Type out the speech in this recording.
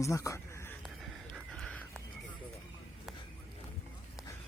Знаку.